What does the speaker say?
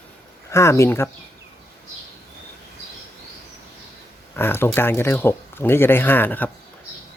5 มิลครับ ตรงกลางจะได้ 6 ตรงนี้จะได้ 5 นะครับ